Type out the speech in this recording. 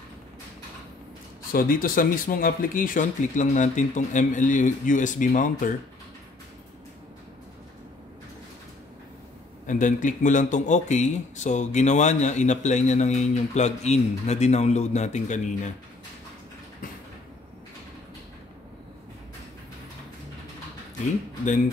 So dito sa mismong application, click lang natin tong ML USB mounter. And then click mo lang tong OK. So ginawa niya, in-apply niya na ngayon yung plugin na dinownload natin kanina. Okay. Then